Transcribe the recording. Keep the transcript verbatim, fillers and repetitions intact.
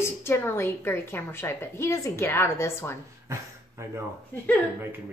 He's generally very camera shy, but he doesn't get out of this one. I know. She's been making me.